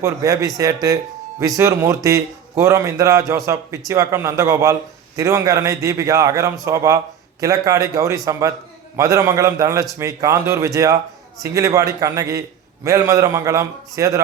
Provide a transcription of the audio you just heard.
Baby Settu, Visur Murthy, Kooram Indira Joseph, Pichivakkam Nandagopal, Thiruvankaranai Deepika, Agaram Sobha, Kilakkadi Gowri Sampath, Madhuramangalam Dhanalakshmi, Kanthur Vijaya, Singilipadi Kannagi, Melmaduramangalam Sethura.